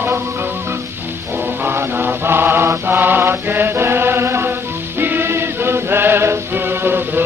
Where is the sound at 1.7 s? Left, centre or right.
Right.